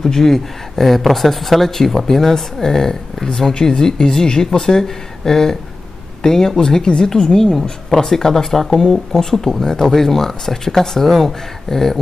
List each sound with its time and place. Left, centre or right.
0.0 s speech: centre
7.2 s speech: centre
8.6 s speech: centre